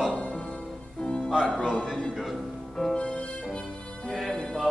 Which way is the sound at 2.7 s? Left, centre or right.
Centre.